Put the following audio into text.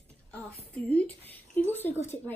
Our food. We've also got it right.